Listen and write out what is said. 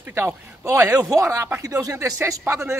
Hospital. Olha, eu vou orar para que Deus venha descer a espada nele.